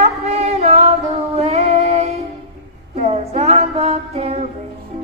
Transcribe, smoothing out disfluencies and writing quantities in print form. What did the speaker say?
Laughing all the way. Bells on bobtail ring.